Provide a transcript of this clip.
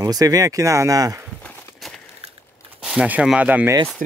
Você vem aqui na chamada Mestre.